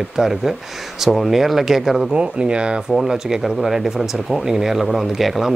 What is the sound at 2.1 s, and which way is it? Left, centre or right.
Speech, right.